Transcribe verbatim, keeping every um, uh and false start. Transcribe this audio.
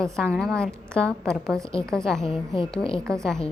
सांगण्यामागचा purpose एकच आहे, हेतू एकच आहे.